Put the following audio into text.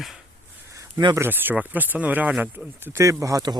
Не ображайся, чувак, просто, ну, реально, ти багато.